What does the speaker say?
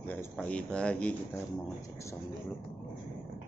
Guys, pagi-pagi kita mau cek sound dulu.